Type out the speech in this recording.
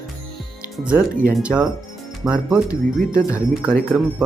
जत यांच्या मार्फत विविध धार्मिक कार्यक्रम.